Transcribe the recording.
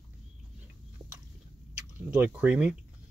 It's like creamy.